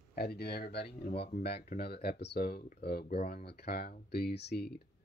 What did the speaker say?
How do you do, everybody, and welcome back to another episode of Growing with Kyle. Do You Seed?